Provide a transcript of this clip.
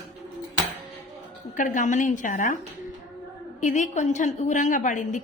ఇక్కడ గమనించారా, ఇది కొంచెం దూరంగా పడింది.